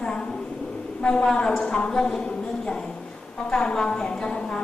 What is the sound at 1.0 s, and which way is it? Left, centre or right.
A woman's voice, left.